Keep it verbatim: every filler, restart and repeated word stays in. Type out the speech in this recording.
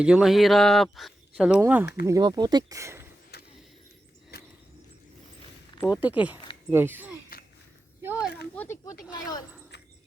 Medyo mahirap sa lunga, medyo maputik. Putik eh, guys. Yun, ang putik-putik ngayon.